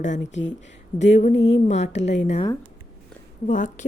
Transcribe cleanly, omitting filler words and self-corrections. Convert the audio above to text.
దేవుని మాటలైన వాక్య.